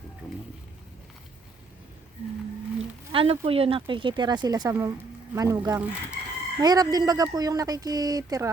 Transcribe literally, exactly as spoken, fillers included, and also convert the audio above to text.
Ano po yun, nakikitira sila sa ma- manugang? Mahirap din baga po yung nakikitira.